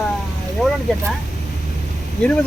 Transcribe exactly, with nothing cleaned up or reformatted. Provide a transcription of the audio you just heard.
எவ்வளோன்னு கேட்டேன். இருபது.